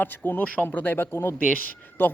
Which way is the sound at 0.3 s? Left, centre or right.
Left.